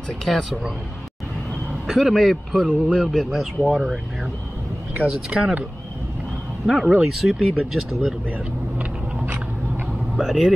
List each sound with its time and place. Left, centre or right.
0.2 s speech: centre
1.9 s speech: centre
5.3 s speech: centre
6.6 s speech: centre
10.1 s speech: centre